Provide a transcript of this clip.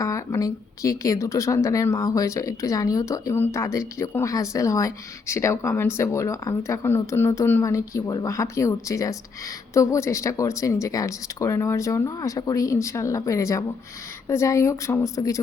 মানে কে কে দুটো সন্তানের মা হয়েছে একটু জানিও তো, এবং তাদের কীরকম হ্যাসেল হয় সেটাও কমেন্টসে বলো। আমি তো এখন নতুন নতুন মানে কি বলবো হাঁপিয়ে উঠছি জাস্ট, তবুও চেষ্টা করছি নিজেকে অ্যাডজাস্ট করে নেওয়ার জন্য। আশা করি ইনশাল্লাহ পেরে যাব। তো যাই হোক, সমস্ত কিছু।